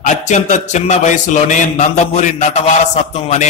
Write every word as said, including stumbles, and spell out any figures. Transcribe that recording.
అత్యంత చిన్న వయసులోనే నందమూరి నటవారసత్వం అనే